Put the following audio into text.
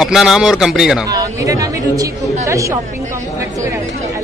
अपना नाम और कंपनी का नाम? मेरा नाम है रुचि गुप्ता, शॉपिंग कॉम्प्लेक्स पे रहती हूँ।